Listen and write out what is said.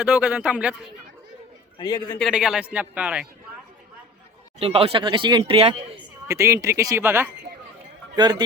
दोघं जण थांबल्यात आणि एक जण तिकडे गेलाय, स्नॅप काढाय. तुम्ही पाहू शकता कशी एंट्री आहे इथे. एंट्री कशी आहे बघा, गर्दी.